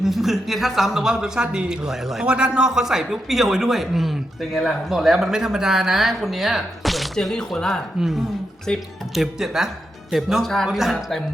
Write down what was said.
เนี่ยถ้าซ้ำแต่ว่ารสชาติดี อร่อยอร่อย เพราะว่าด้านนอกเขาใส่เปรี้ยวๆไว้ด้วย อืม เป็นไงล่ะผมบอกแล้วมันไม่ธรรมดานะคนเนี้ย เหมือนเจลลี่โคลา อืม 10 เจ็บ เจ็บนะ เจ็บ เนอะ รสชาติที่มาเต็ม